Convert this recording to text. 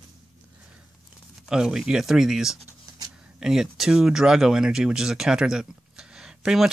Oh wait, you get 3 of these. And you get 2 Drago Energy, which is a counter that pretty much